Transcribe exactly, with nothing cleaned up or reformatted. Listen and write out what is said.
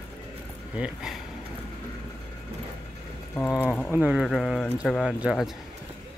예. 어, 오늘은 제가 이제.